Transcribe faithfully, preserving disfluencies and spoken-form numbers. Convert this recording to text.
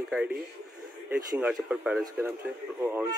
एक आईडी है, एक श्रृंगार चप्पल पैलेस के नाम से। ऑन।